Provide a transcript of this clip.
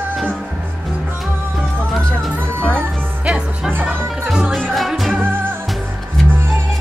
Well, don't you have to take the card? Yes, I'll shuffle them because they're still in your juju.